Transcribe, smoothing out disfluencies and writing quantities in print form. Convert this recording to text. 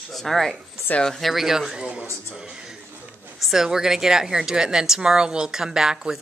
All right, so there we go. So we're going to get out here and do it, and then tomorrow we'll come back with